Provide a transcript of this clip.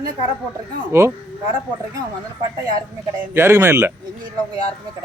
கரை போட்டிருக்கோம். ஓ, கரை போட்டிருக்கோம். அந்த பட்டா யாருக்குமே கிடையாது. யாருக்குமே இல்லை. எங்க உள்ளவங்க யாருக்குமே கிடையாது.